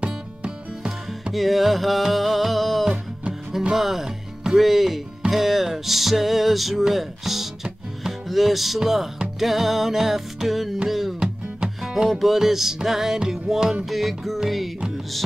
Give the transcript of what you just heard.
Yeah, how my gray hair says rest this lockdown afternoon. Oh, but it's 91 degrees.